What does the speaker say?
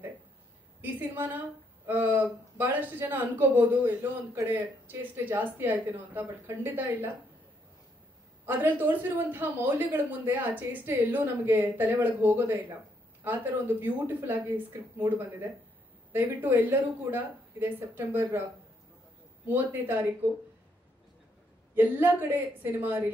ಈ ಸಿನಿಮಾನ ಬಹಳಷ್ಟು ಜನ ಅನ್ಕೋಬಹುದು ಎಲ್ಲೋ ಒಂದ್ ಕಡೆ ಚೇಷ್ಟೆ ಜಾಸ್ತಿ ಆಯ್ತೇನೋ ಅಂತ, ಬಟ್ ಖಂಡಿತ ಇಲ್ಲ. ಅದ್ರಲ್ಲಿ ತೋರಿಸಿರುವಂತಹ ಮೌಲ್ಯಗಳ ಮುಂದೆ ಆ ಚೇಷ್ಟೆ ಎಲ್ಲೂ ನಮಗೆ ತಲೆ ಒಳಗೆ ಹೋಗೋದೇ ಇಲ್ಲ. ಆ ಥರ ಒಂದು ಬ್ಯೂಟಿಫುಲ್ ಆಗಿ ಸ್ಕ್ರಿಪ್ಟ್ ಮೂಡ್ ಬಂದಿದೆ. ದಯವಿಟ್ಟು ಎಲ್ಲರೂ ಕೂಡ ಇದೇ ಸೆಪ್ಟೆಂಬರ್ 30ನೇ ತಾರೀಕು ಎಲ್ಲ ಕಡೆ ಸಿನಿಮಾ.